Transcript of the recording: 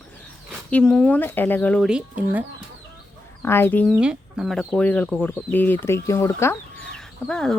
ഈ 3 ഇലകളൂടി ഇന്ന് അരിഞ്ഞ് നമ്മുടെ കോഴികൾക്ക് കൊടുക്കും. BV3ക്കും കൊടുക്കാം. അപ്പോൾ.